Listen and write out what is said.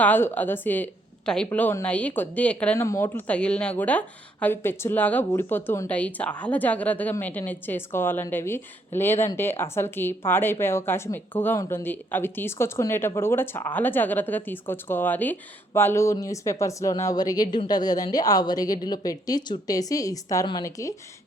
కాదు, అదో టైప్లో ఉన్నాయి. కొద్దిగా ఎక్కడైనా మోట్లు తగిలినా కూడా అవి పెచ్చుల్లాగా ఊడిపోతూ ఉంటాయి. చాలా జాగ్రత్తగా మెయింటెనెన్స్ చేసుకోవాలండి అవి, లేదంటే అసలుకి పాడైపోయే అవకాశం ఎక్కువగా ఉంటుంది. అవి తీసుకొచ్చుకునేటప్పుడు కూడా చాలా జాగ్రత్తగా తీసుకొచ్చుకోవాలి. వాళ్ళు న్యూస్ పేపర్స్లోన వరిగడ్డి ఉంటుంది కదండి, ఆ వరిగడ్డిలో పెట్టి చుట్టేసి ఇస్తారు మనకి.